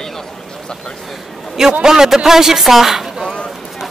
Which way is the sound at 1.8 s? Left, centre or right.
Centre.